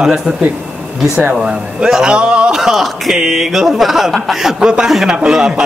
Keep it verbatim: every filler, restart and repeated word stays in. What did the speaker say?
Belas detik. Gisel namanya. Oh, oke, gue paham. Gue paham kenapa lo apa.